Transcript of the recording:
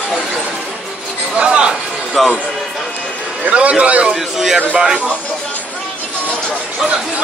So, University of Suya, everybody.